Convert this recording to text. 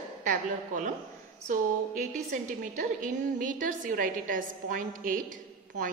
Tabular column. So 80 centimeter in meters you write it as 0.8, 0.